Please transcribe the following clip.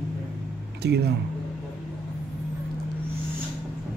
Sige lang.